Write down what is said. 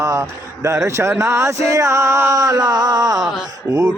दर्शनासी आला.